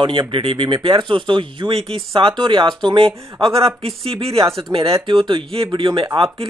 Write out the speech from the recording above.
Update TV में। प्यारे दोस्तों, यूएई की सातों रियासतों में अगर आप किसी भी रियासत में रहते हो तो ये वीडियो मैं आपके।